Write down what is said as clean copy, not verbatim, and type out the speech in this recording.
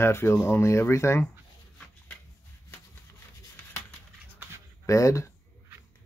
Hatfield, Only Everything. Bed.